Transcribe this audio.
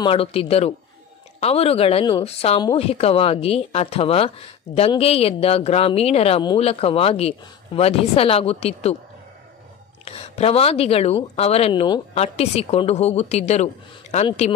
ಮಾಡುತ್ತಿದ್ದರು. ಅವರುಗಳನ್ನು ಸಾಮೂಹಿಕವಾಗಿ ಅಥವಾ ದಂಗೆ ಎದ್ದ ಗ್ರಾಮೀಣರ ಮೂಲಕವಾಗಿ ವಧಿಸಲಾಗುತ್ತಿತ್ತು. ಪ್ರವಾದಿಗಳು ಅವರನ್ನು ಅಟ್ಟಿಸಿಕೊಂಡು ಹೋಗುತ್ತಿದ್ದರು. ಅಂತಿಮ.